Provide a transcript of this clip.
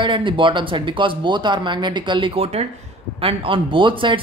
And the bottom side, because both are magnetically coated, and on both sides.